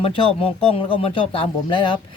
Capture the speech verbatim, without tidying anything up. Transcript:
มันชอบมองกล้องแล้วก็มันชอบตามผมแล้วครับ